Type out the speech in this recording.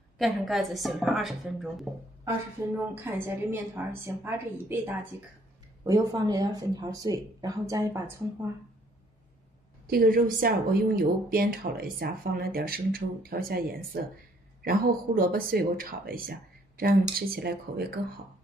盖上盖子，醒上20分钟。20分钟看一下这面团，醒发至一倍大即可。我又放了点粉条碎，然后加一把葱花。这个肉馅儿我用油煸炒了一下，放了点生抽调一下颜色，然后胡萝卜碎我炒了一下，这样吃起来口味更好。